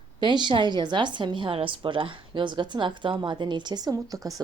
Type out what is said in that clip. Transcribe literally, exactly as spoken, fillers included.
Ben şair yazar Semiha Arasbora. Yozgat'ın Akdağmadeni ilçesi Umutlu kasabası.